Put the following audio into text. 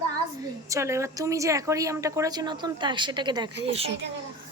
চলো এবার তুমি যে অ্যাকোয়ারিয়ামটা করেছো নতুন, তা সেটাকে দেখাই, এসো।